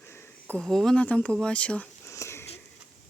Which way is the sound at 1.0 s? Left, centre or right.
Centre.